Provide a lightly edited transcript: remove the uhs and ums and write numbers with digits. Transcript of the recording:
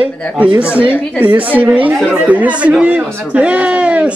Do you see? Do you see me? Do you see me? Yes.